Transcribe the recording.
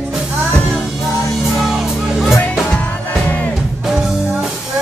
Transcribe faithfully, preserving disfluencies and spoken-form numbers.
I'm not.